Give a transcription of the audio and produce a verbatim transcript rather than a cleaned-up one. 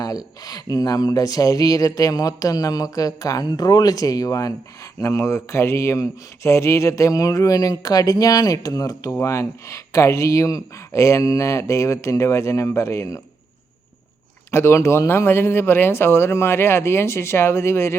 നമ്മുടെ ശരീരത്തെ മൊത്തം നമുക്ക് കൺട്രോൾ ചെയ്യുവാൻ നമുക്ക് കഴിയും. ശരീരത്തെ മുഴുവനും കടിഞ്ഞാണിട്ട് നിർത്തുവാൻ കഴിയും എന്ന് ദൈവത്തിന്റെ വചനം പറയുന്നു. അതുകൊണ്ട് ഒന്നാം വചനത്തിൽ പറയാം, സഹോദരന്മാരെ, അധികം ശിക്ഷാവിധി വരും.